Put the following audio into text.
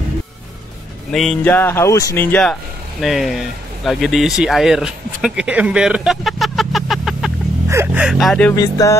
Ninja haus Ninja. Nih, lagi diisi air pakai ember. Aduh, Mister.